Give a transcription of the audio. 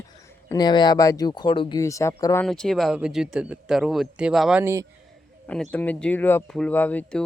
અને હવે આ બાજુ ખોડ ઉગ્યું એ સાફ કરવાનું છે. આ બાજુ તરું બધે વાવવાની. અને તમે જોઈ લો, આ ફૂલ વાવ્યું હતું.